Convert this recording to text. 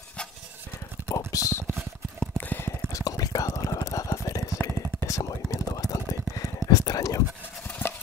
Ups. Es complicado, la verdad, hacer ese movimiento bastante extraño.